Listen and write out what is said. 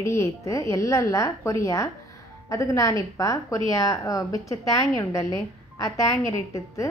Ready ಐತು ಎಲ್ಲೆಲ್ಲ ಕೊರಿಯ. ಅದಕ್ಕೆ ನಾನಿಪ್ಪ ಕೊರಿಯ ಬೆಚ್ಚ ತ್ಯಾಂಗೆ ಉಂಡಲ್ಲಿ ಆ ತ್ಯಾಂಗೆ ಇಟ್ಟಿತ್ತು.